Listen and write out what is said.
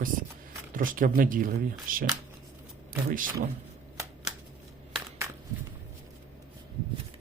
Ось трошки обнадійливіше вийшло.